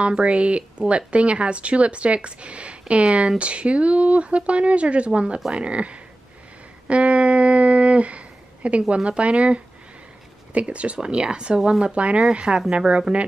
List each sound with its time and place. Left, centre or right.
0.0 s speech: right
3.0 s speech: right
3.3 s speech: right
6.9 s a sound: right
8.8 s speech: right
11.1 s speech: right